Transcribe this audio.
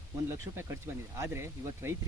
1 ಲಕ್ಷ ರೂಪಾಯಿ ಖರ್ಚು ಬಂದಿದೆ. ಆದರೆ ಇವತ್ತು ರೈತರಿಗೆ.